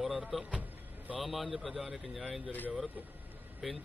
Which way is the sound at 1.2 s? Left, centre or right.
Centre.